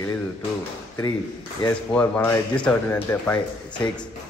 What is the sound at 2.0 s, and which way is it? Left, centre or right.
A man's voice, centre.